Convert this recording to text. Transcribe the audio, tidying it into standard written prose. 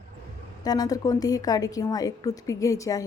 त्यानंतर कोणतीही काडी किंवा एक टूथपिक घ्यायची आहे.